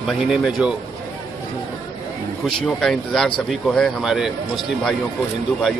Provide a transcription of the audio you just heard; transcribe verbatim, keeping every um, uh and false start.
महीने में जो खुशियों का इंतज़ार सभी को है, हमारे मुस्लिम भाइयों को, हिंदू भाइयों।